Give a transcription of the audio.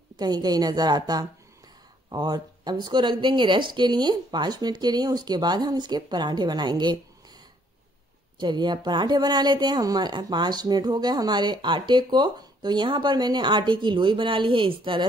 कहीं कहीं नज़र आता। और अब इसको रख देंगे रेस्ट के लिए 5 मिनट के लिए। उसके बाद हम इसके पराठे बनाएंगे। चलिए अब पराठे बना लेते हैं। हम 5 मिनट हो गए हमारे आटे को। तो यहाँ पर मैंने आटे की लोई बना ली है इस तरह।